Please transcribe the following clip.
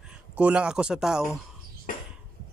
Kulang ako sa tao.